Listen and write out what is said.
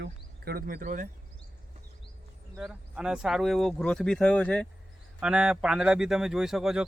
ખેડૂત મિત્રોને અંદર અને સારું એવો ગ્રોથ બી થયો છે અને પાંદડા બી તમે જોઈ શકો છો.